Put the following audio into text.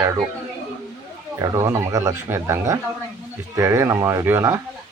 ಎರಡು ಎರಡು ನಮಗೆ ಲಕ್ಷ್ಮಿ ಇದ್ದಂಗೆ. ಇಷ್ಟೇಳಿ ನಮ್ಮ ವಿಡಿಯೋನ.